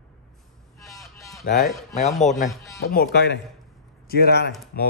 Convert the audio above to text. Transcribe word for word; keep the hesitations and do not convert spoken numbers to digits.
Đấy, máy bấm một này, bóc một cây này, chia ra này, một.